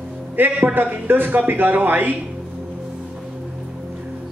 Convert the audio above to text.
एकपटक इन्डोस्कोपी गरौँ है।